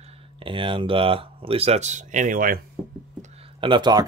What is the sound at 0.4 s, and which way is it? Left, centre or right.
Speech, right.